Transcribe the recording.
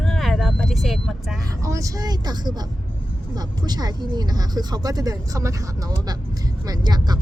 เราปฏิเสธหมดจ้า อ๋อใช่แต่คือแบบผู้ชายที่นี่นะคะ คือเขาก็จะเดินเข้ามาถามเนาะว่าแบบเหมือนอยากกลับ